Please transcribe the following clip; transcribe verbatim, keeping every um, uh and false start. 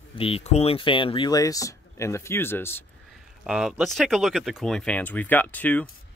The cooling fan relays and the fuses. Uh, let's take a look at the cooling fans. We've got two.